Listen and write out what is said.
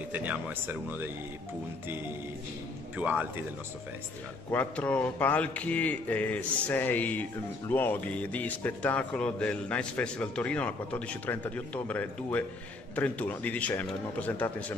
Riteniamo essere uno dei punti più alti del nostro festival. 4 palchi e 6 luoghi di spettacolo del Nights Festival Torino a 14:30 di ottobre e 2:31 di dicembre. Abbiamo presentato insieme